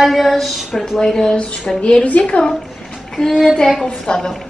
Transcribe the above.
As prateleiras, os candeeiros e a cama, que até é confortável.